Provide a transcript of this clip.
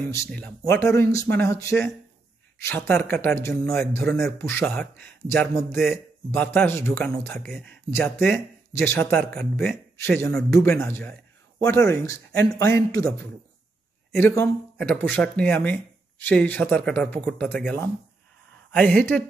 Wings নিলাম। Water wings মানে হচ্ছে সাঁতার কাটার জন্য এক ধরনের পোশাক, যার মধ্যে বাতাস ঢুকানো থাকে, যাতে যে সাঁতার কাটবে সে যেন ডুবে না যায়। Water wings and went to the pool. এরকম একটা পোশাক নিয়ে আমি সেই সাঁতার কাটার পুকুরটাতে গেলাম। I hated.